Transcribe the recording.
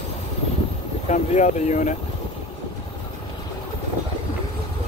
Here comes the other unit.